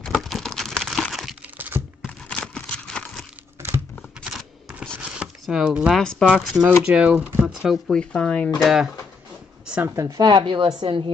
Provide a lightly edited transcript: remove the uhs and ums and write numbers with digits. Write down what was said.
So last box mojo. Let's hope we find something fabulous in here.